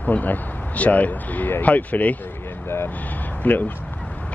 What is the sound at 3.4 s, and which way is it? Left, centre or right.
Speech, left.